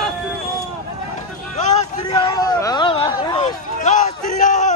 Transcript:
Jai Shri Ram.